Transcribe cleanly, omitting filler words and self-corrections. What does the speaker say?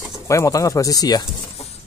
Pokoknya motongnya harus presisi ya.